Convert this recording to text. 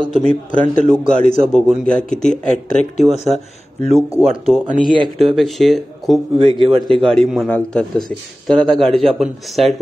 तुम्ही front look गाडीचा बघून घ्या, किती अट्रॅक्टिव्ह असा लुक वाटतो आणि ही ॲक्टिवापेक्षा खूप वेगळी वाटते गाडी म्हणाल तर तसे. तर आता गाडीचे आपण साईड.